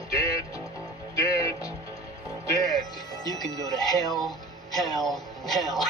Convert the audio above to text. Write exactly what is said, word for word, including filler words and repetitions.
Dead, dead, dead. You can go to hell, hell, hell.